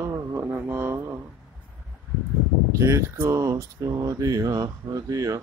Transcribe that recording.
თითქოს თქვა დიახ, დიახ.